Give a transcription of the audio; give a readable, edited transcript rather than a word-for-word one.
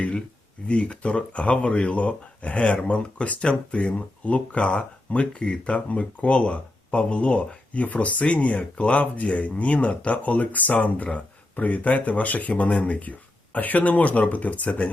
Віктор, Гаврило, Герман, Костянтин, Лука, Микита, Микола, Павло, Єфросинія, Клавдія, Ніна та Олександра. Привітайте ваших іменинників. А що не можна робити в цей день?